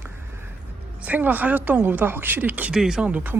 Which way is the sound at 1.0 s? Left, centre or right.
Centre.